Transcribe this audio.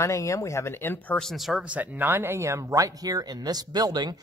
9 a.m. We have an in-person service at 9 a.m. right here in this building.